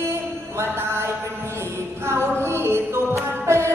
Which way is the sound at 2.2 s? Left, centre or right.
Right.